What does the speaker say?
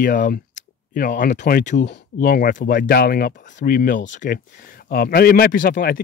On the 22 long rifle by dialing up 3 mils. Okay, I mean, it might be something. I think.